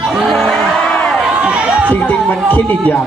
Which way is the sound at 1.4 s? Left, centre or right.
Right.